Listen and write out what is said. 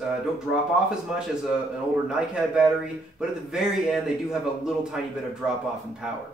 Don't drop off as much as an older NiCad battery, but at the very end they do have a little tiny bit of drop off in power.